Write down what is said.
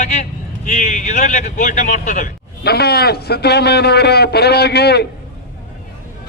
ಈ ಇದರಲ್ಲಿ ಘೋಷಣೆ ಮಾಡ್ತಾ ಇದ್ದಾವೆ. ನಮ್ಮ ಸಿದ್ದರಾಮಯ್ಯನವರ ಪರವಾಗಿ.